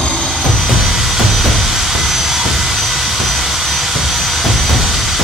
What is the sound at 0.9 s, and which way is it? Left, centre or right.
Vehicle, centre.